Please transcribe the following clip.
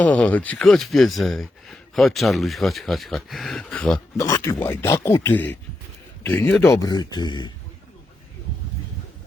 Chodź, chodź, piesek. Chodź, Czarluś, chodź, chodź, chodź. Chodź. No ty łajdaku, ty. Ty niedobry, ty.